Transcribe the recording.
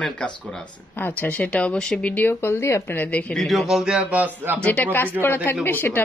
কাজ করা আছে। আচ্ছা, সেটা অবশ্যই ভিডিও কল দিয়ে আপনারা দেখে ভিডিও কল দিয়ে বা যেটা কাজ করা থাকবে সেটা।